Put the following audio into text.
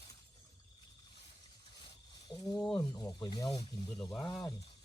โอ้ย มันออกไปแมวกินเบิดแล้ววะนี่